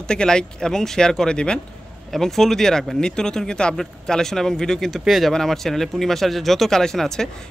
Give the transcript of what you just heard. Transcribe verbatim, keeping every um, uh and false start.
প্রত্যেকে লাইক এবং শেয়ার করে দিবেন এবং ফলো দিয়ে রাখবেন। নিত্য নতুন কিন্তু আপডেট কালেকশন এবং ভিডিও কিন্তু পেয়ে যাবেন আমার চ্যানেলে। পূর্ণিমা শাড়ির যত কালেকশন আছে।